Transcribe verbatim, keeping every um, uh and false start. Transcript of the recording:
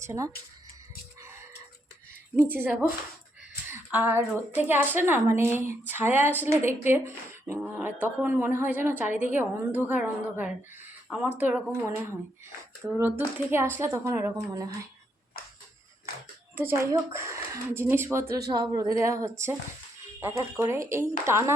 না, নিচে যাব। আর রোদ থেকে আসে না, মানে ছায়া আসলে দেখবে তখন মনে হয় যেন চারিদিকে অন্ধকার অন্ধকার, আমার তো এরকম মনে হয়। তো রোদ্দুর থেকে আসলে তখন এরকম মনে হয়। তো যাই হোক, জিনিসপত্র সব রোদে দেওয়া হচ্ছে এক এক করে। এই টানা।